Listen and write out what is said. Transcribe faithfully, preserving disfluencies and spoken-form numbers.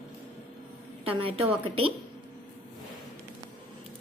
Tomato ఒకటి.